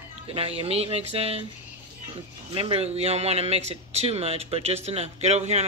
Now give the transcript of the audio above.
Get all your meat mixed in. Remember, we don't want to mix it too much, but just enough. Get over here.